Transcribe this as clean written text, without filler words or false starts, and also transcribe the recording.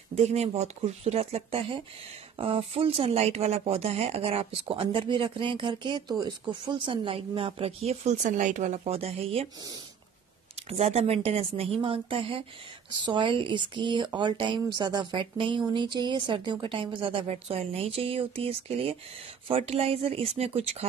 देखने में बहुत खूबसूरत लगता है। फुल सनलाइट वाला पौधा है। अगर आप इसको अंदर भी रख रहे हैं घर के तो इसको फुल सनलाइट में आप रखिए। फुल सनलाइट वाला पौधा है ये, ज़्यादा मेंटेनेंस नहीं मांगता है। सॉइल इसकी ऑल टाइम ज़्यादा वेट नहीं होनी चाहिए, सर्दियों के टाइम पर ज़्यादा वेट सॉइल नहीं चाहिए होती है इसके लिए। फर्टिलाइज़र इसमें कुछ खास।